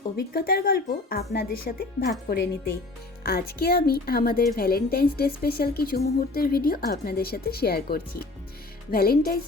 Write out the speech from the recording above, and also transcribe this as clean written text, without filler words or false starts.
অভিজ্ঞতার গল্প আপনাদের সাথে ভাগ করে নিতে। আজকে আমি আমাদের Valentine's day special কিছু মুহূর্তের ভিডিও আপনাদের সাথে শেয়ার করছি। ভ্যালেন্টাইন্স।